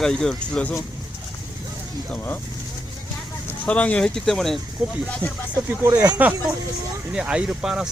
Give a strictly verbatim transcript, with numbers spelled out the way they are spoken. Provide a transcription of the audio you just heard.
이걸 줄여서 잠깐만. 사랑해요 했기 때문에 kopi kopi Korea. Ini air panas.